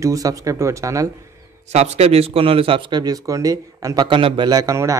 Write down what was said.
Do subscribe to our channel. Subscribe చేసుకున్న వాళ్ళు subscribe చేసుకోండి అండ్ పక్కన బెల్ ఐకాన్ కూడా.